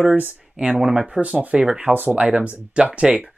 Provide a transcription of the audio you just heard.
And one of my personal favorite household items, duct tape.